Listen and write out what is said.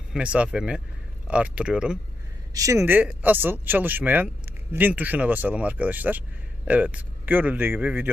Mesafemi arttırıyorum. Şimdi asıl çalışmayan lin tuşuna basalım arkadaşlar. Evet, görüldüğü gibi video.